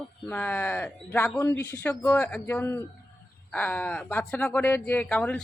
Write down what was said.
Dragon বিশেষজ্ঞ একজন বাদশানগরের যে কামরুল।